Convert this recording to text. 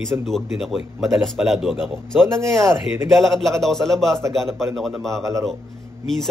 Minsan duwag din ako eh. Madalas pala duwag ako. So, ang nangyayari, naglalakad-lakad ako sa labas, naghanap pa rin ako ng mga kalaro. Minsan,